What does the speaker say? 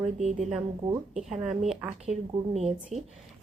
দিয়ে দিলাম গুড়। এখানে আমি আখের গুড় নিয়েছি।